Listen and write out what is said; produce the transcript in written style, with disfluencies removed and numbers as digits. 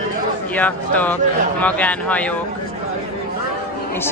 Jachtok, magánhajók. És